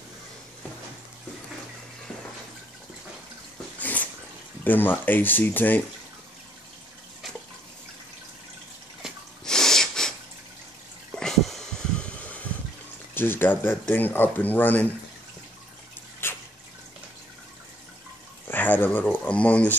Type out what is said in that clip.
Then my AC tank. Just got that thing up and running. Had a little ammonia.